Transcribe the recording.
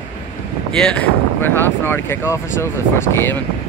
Yeah, about half an hour to kick off or so for the first game, and